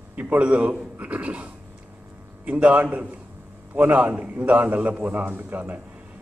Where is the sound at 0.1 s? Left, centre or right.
Right.